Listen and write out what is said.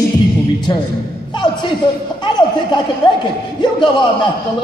People return. Now, Chief, I don't think I can make it. You go on, Master.